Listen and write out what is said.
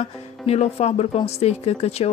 Neelofa berkongsi kekecewaan.